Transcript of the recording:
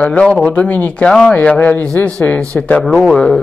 l'ordre dominicain et a réalisé ces tableaux.